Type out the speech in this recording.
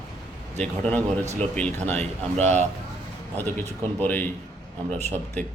যে ঘটনা ঘটেছিল পিলখানায়, আমরা হয়তো কিছুক্ষণ পরেই আমরা সব।